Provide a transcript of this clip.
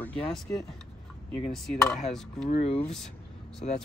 Gasket, you're going to see that it has grooves, so that's